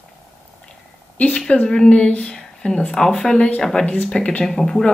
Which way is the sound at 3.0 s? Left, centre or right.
Centre.